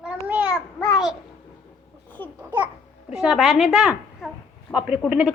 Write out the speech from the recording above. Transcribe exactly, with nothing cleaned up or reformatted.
कृष्णाला बाहेर नेता? बापरे, कुठे नेतं?